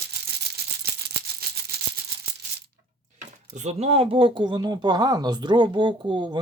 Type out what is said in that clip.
З одного боку, воно погано, з другого боку,